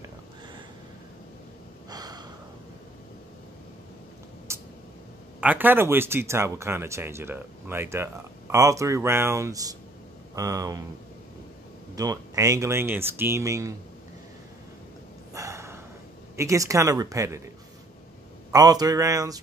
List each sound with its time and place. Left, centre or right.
1.9 s gasp: centre
4.5 s a sound: centre
5.4 s speech: centre
11.9 s speech: centre
15.3 s a sound: centre
16.3 s speech: centre
18.5 s speech: centre